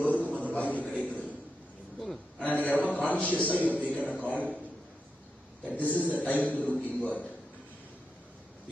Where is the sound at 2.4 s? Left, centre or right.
Left.